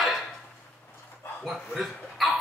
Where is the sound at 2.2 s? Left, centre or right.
Centre.